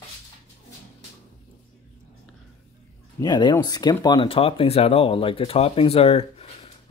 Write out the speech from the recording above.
Yeah, they don't skimp on the toppings at all. Like, the toppings are